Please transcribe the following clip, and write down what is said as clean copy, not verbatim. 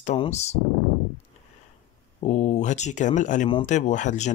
وهادشي كامل alimenté بواحد.